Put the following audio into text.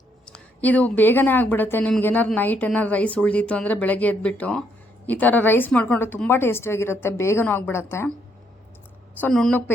ಇದು ಬೇಗನೆ ಆಗಿಬಿಡುತ್ತೆ. ನಿಮ್ಗೆ ಏನಾರು ನೈಟ್ ಏನಾರು ರೈಸ್ ಉಳಿದಿತ್ತು ಅಂದರೆ ಬೆಳಗ್ಗೆ ಎದ್ಬಿಟ್ಟು ಈ ಥರ ರೈಸ್ ಮಾಡಿಕೊಂಡ್ರೆ ತುಂಬ ಟೇಸ್ಟಿಯಾಗಿರುತ್ತೆ, ಬೇಗನೂ ಆಗಿಬಿಡುತ್ತೆ. ಸೊ ನುಣ್ಣಗೆ.